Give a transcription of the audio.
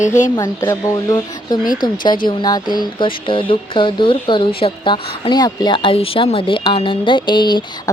हे मंत्र बोलून तुम्ही तुमच्या जीवनातील कष्ट दुःख दूर करू शकता आणि आपल्या आयुष्यामध्ये आनंद येईल.